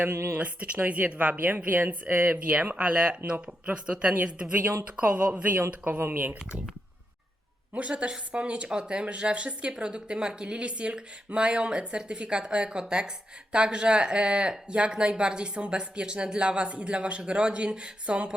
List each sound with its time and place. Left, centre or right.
0.1 s speech: right
0.3 s a woman's voice: right
6.0 s speech: right
7.8 s speech: right